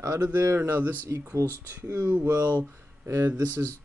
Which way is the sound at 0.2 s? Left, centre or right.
Right.